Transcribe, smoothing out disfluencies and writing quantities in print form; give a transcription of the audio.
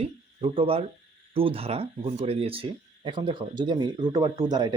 Root over 2 দ্বারা গুণ করে দিয়েছি। এখন দেখো, যদি আমি রুট ওভার 2 দ্বারা এটা